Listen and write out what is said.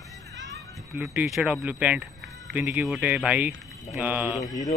Blue T shirt ଆଉ blue pant ପିନ୍ଧିକି ଗୋଟେ ଭାଇ।